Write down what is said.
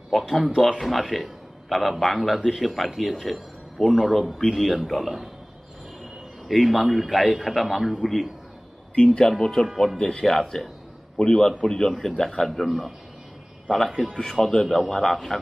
প্রথম 10 মাসে তারা বাংলাদেশে পাঠিয়েছে 15 বিলিয়ন ডলার। এই মানুষ, গায়ে খাটা মানুষগুলি 3-4 বছর পর দেশে আসে পরিবার পরিজনকে দেখার জন্য। তারা কি একটু সদয় ব্যবহার আশা।